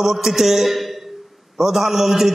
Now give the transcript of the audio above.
পরবর্তীতে প্রধানমন্ত্রী।